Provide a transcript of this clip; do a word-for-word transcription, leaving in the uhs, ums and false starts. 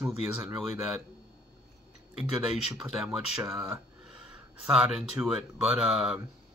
Movie isn't really that good that you should put that much uh, thought into it. But uh,